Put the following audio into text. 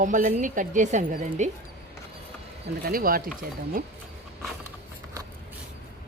కొమ్మలన్నీ cut చేసాం కదండి, అందుకని వాటర్ ఇచ్చేద్దాము.